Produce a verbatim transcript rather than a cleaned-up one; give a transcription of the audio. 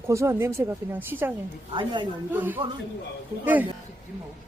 고소한 냄새가 그냥 시장에. 아니 아니요, 이거 이거는 고소한 네. 맛이지 뭐.